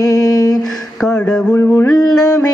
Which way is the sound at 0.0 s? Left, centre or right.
Left.